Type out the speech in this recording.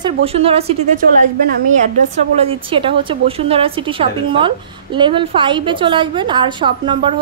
বসুন্ধরা সিটিতে চলে আসবেন। আমি অ্যাড্রেসটা বলে দিচ্ছি, এটা হচ্ছে Bashundhara city shopping mall, level 5-এ চলে আসবেন। আর শপ নাম্বার।